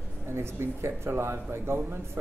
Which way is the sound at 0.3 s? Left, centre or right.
Right.